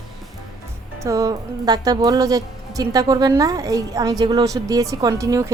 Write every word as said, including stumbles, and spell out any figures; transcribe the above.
তো ডাক্তার বললো যে চিন্তা করবেন না, এই আমি যেগুলো ওষুধ দিয়েছি কন্টিনিউ।